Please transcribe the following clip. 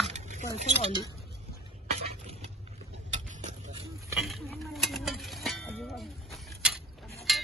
Por eso lo.